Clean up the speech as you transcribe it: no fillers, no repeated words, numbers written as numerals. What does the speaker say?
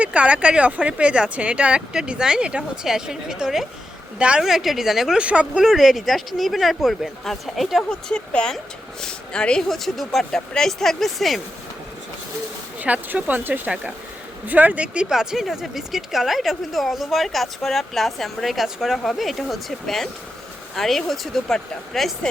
কারাকারি অফারে পেয়ে যাচ্ছেন। এটা একটা ডিজাইন, এটা হচ্ছে অ্যাশের ভিতরে দারুণ একটা ডিজাইন। এগুলো সবগুলো রেডি, জাস্ট নিবেন আর পরবেন। আচ্ছা, এটা হচ্ছে প্যান্ট আর এই হচ্ছে দুপাট্টা। প্রাইস থাকবে সেম 750 টাকা। ভিউয়ার দেখতেই পাচ্ছেন, এটা হচ্ছে বিস্কিট কালার, এটা কিন্তু অল ওভার কাজ করা প্লাস এমব্রয়ডারি কাজ করা হবে। এটা হচ্ছে প্যান্ট আর এই হচ্ছে দুপাট্টা, প্রাইস।